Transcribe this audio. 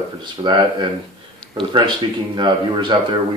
Just for that, and for the French-speaking viewers out there, we